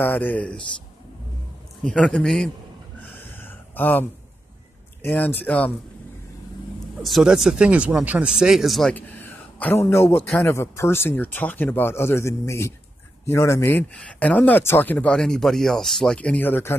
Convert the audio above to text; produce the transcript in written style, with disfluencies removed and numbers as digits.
That is. You know what I mean? So that's the thing is what I'm trying to say is like, I don't know what kind of a person you're talking about other than me. You know what I mean? And I'm not talking about anybody else, like any other kind